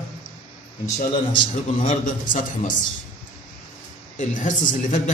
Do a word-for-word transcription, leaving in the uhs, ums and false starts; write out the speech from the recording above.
ان شاء الله أنا هشرح لكم النهارده سطح مصر. الحصص اللي فات بقى.